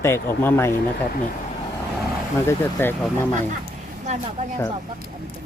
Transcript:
แตกออกมาใหม่นะครับ เนี่ย มันก็จะแตกออกมาใหม่ บ้านเราก็ยังบอกก็